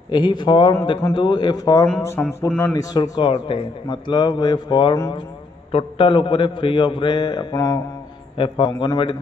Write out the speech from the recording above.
ଏହି ଫର୍ମ ଦେଖନ୍ତୁ, ଏ ଫର୍ମ ସମ୍ପୂର୍ଣ୍ଣ ନିଃଶୁଳ୍କ ଅଟେ। ମତଲବ ଏ ଫର୍ମ ଟୋଟାଲ ଉପରେ ଫ୍ରି ଅଫ୍ରେ ଆପଣ ଏ ଅଙ୍ଗନବାଡ଼ି।